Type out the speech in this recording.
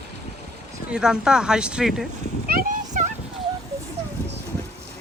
ఇదంతా high street.